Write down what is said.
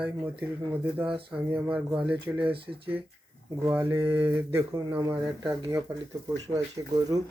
মথুর মধু দাস। আমি আমার গোয়ালে চলে এসেছি। গোয়ালে দেখুন আমার একটা গৃহপালিত পশু আছে, গরু।